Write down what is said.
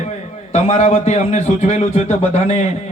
તમારા વતી અમને સૂચવેલું છે, તો બધાને.